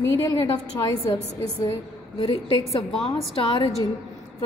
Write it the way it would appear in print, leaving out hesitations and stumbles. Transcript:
Medial head of triceps is takes a vast origin.